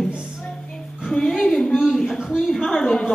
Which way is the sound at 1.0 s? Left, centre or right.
Centre.